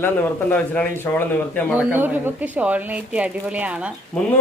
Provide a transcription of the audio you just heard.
എല്ലാം നിവർത്തേണ്ട വെച്ചിട്ടാണ് ഈ ഷോൾ നിവർത്തിയാൽ മടക്കാൻ. 300 രൂപക്ക് ഷോൾ നൈറ്റി അടിപൊളിയാണ്. 300.